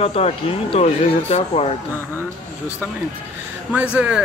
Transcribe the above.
Já está a quinta, ou às vezes até a quarta. Uhum, justamente. Mas